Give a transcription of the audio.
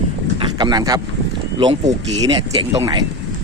อ่ะกำนันครับ หลวงปู่กีเนี่ยเจ๋งตรงไหน?